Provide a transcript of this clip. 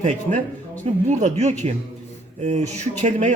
Peki ne? Şimdi burada diyor ki şu kelimeyi.